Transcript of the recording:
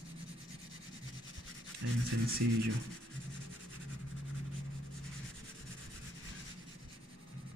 En sencillo.